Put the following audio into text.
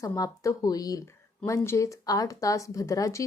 समाप्त होईल. म्हणजेच 8 तास भद्राची.